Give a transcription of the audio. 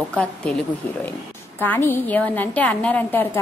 ఒక తెలుగు హీరోయిన్. కానీ ఏమన్నంటే అన్నారంటారు.